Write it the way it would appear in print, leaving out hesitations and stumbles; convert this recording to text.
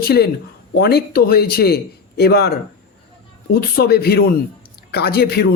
বলেছিলেন, অনেক তো হয়েছে, এবার উৎসবে ফিরুন, কাজে ফিরুন।